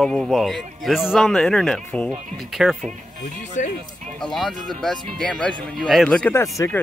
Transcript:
Whoa, whoa, whoa. This is on the internet, fool. Be careful. What'd you say? Alonzo's the best damn regimen you Hey, look at that cigarette.